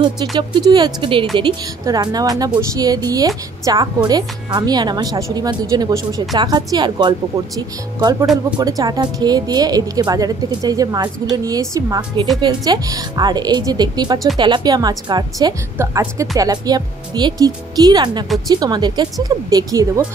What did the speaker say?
হচ্ছে, সব কিছুই আজকে দেরি দেরি। তো রান্না বান্না বসিয়ে দিয়ে চা করে আমি আর আমার শাশুড়ি মা দুজনে বসে বসে চা খাচ্ছি আর গল্প করছি। গল্প টল্প করে চাটা খেয়ে দিয়ে এদিকে বাজারের থেকে যাই যে মাছগুলো নিয়ে এসেছি, মা কেটে ফেলছে। আর এই যে দেখতেই পাচ্ছ তেলাপিয়া মাছ কাটছে। তো আজকে তেলাপিয়া দিয়ে কি কি রান্না করছি তোমাদেরকে আজকে দেখিয়ে দেবো।